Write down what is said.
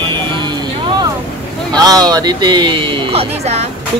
How, Aditi? Who caught this ah? Who